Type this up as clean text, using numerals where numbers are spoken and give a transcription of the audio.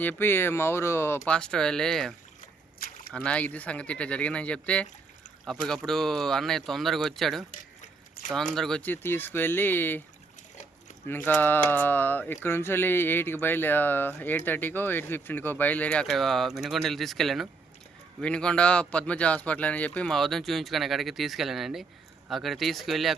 చెప్పి మా ఊరు పాస్టర్ వెళ్ళి, అన్న ఇది సంగతి ఇట్లా జరిగిందని చెప్తే అప్పటికప్పుడు అన్నయ్య తొందరగా వచ్చాడు. తొందరగా వచ్చి తీసుకువెళ్ళి ఇంకా ఇక్కడ నుంచి వెళ్ళి 8కి 8:30కో 8:15కో బయలుదేరి అక్కడ వినుకొండ వెళ్ళి తీసుకెళ్ళాను. వినుకొండ పద్మజ హాస్పిటల్ అని చెప్పి మా వదిన చూపించుకుని అక్కడికి తీసుకెళ్ళానండి. అక్కడ తీసుకువెళ్ళి.